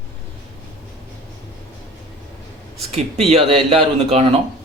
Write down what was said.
Skip ചെയ്യാതെ എല്ലാവരും ഒന്ന് കാണണം.